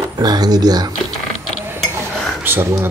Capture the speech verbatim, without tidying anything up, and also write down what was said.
Nah, ini dia, besar banget.